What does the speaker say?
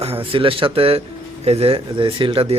সিলের সাথে এই যে সিলটা দিয়ে।